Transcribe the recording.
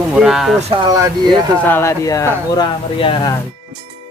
Murah. Itu salah dia. Itu salah dia, murah meriah.